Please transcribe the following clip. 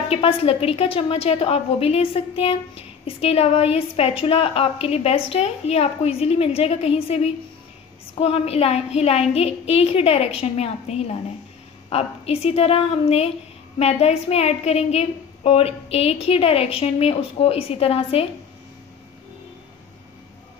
आपके पास लकड़ी का चम्मच है तो आप वो भी ले सकते हैं। इसके अलावा ये स्पैचुला आपके लिए बेस्ट है, ये आपको इजीली मिल जाएगा कहीं से भी। इसको हम हिलाएंगे, एक ही डायरेक्शन में आपने हिलाना है। अब इसी तरह हमने मैदा इसमें ऐड करेंगे और एक ही डायरेक्शन में उसको इसी तरह से।